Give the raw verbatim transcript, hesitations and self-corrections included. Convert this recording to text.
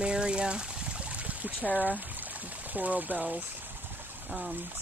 Plumeria Heuchera, coral bells. Um,